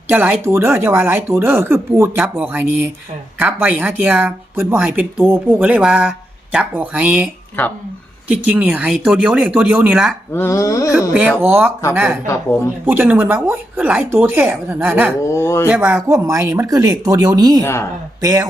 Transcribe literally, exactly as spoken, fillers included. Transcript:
จะหลายตัวเด้อจะว่าหลายตัวเด้อคือปูจับออกให้นี่ ค่ะ กลับไว้หาเทียเพิ่นบ่ให้เป็นตัวปูก็เลยว่า จับออกให้ ครับ ที่จริงนี่ให้ตัวเดียวเลขตัวเดียวนี่ละ อืม คือแปลออก ครับผม นะ ครับผม ผู้จังหนึ่งเพิ่นว่าโอ้ยคือหลายตัวแท้ว่าซั่นนะนะ โอ้ย แต่ว่าความหมายนี่มันคือเลขตัวเดียวนี้ อ่า แปล